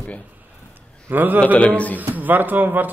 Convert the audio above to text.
No do telewizji. Warto.